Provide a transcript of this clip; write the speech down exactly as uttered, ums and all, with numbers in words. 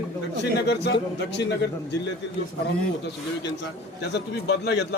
दक्षिण नगरचा दक्षिण नगर जिल्ह्यातील जो पराभव होता सुजय विखेंचा, त्याचा तुम्ही बदला घेतला.